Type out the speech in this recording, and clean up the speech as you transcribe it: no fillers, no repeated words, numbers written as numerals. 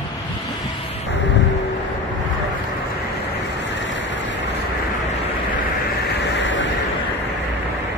(no speech)